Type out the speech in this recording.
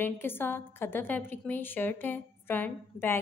Print के साथ खद्दर fabric में शर्ट है, फ्रंट बैक।